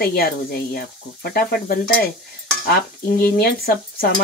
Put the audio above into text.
तैयार हो जाएगी आपको, फटाफट बनता है। आप इंग्रेडिएंट सब सामान।